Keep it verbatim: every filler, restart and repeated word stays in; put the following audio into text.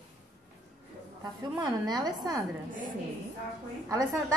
Tá filmando, né, Alessandra? Sim. Alessandra tá